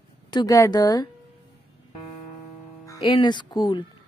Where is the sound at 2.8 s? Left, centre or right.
Centre.